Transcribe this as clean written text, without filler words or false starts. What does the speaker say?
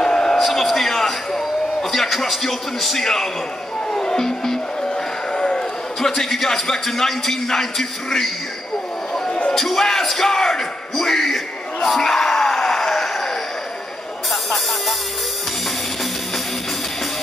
Some of the Across the Open Sea album. So I take you guys back to 1993. To Asgard we fly!